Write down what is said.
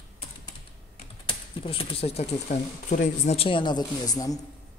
I proszę pisać tak jak ten, której znaczenia nawet nie znam.